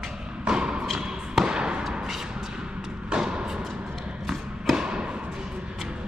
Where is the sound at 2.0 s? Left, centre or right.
Centre.